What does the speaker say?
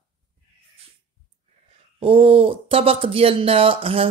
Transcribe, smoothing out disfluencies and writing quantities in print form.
والطبق ديالنا ها.